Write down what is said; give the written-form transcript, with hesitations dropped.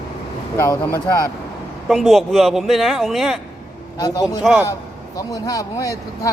เก่าธรรมชาติ ต้องบวกเผื่อผมด้วยนะองค์เนี้ยผมชอบ 25,000ผมให้ท่าน